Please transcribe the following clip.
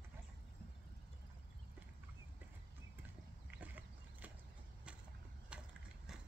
(no speech)